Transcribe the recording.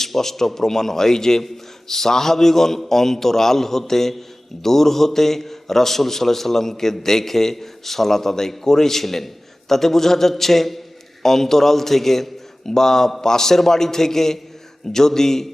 স্পষ্ট প্রমাণ হয় যে সাহাবীগণ অন্তরাল হতে, দূর হতে রাসূল সাল্লাল্লাহু আলাইহি সাল্লামকে দেখে সালাত আদায় করেছিলেন। তাতে বোঝা যাচ্ছে অন্তরাল থেকে বা পাশের বাড়ি থেকে যদি